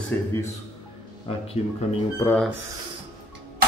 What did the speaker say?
Serviço aqui no caminho para as